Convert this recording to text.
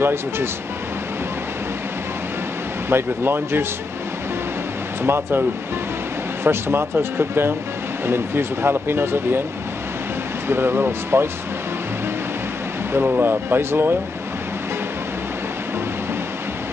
Glaze, which is made with lime juice, tomato, fresh tomatoes cooked down and infused with jalapenos at the end to give it a little spice, little basil oil.